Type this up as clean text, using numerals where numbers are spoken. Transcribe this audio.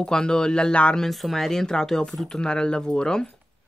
Quando l'allarme insomma è rientrato e ho potuto andare al lavoro.